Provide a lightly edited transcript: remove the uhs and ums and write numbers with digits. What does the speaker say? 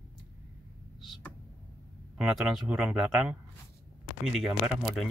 Pengaturan suhu ruang belakang. Ini digambar modenya.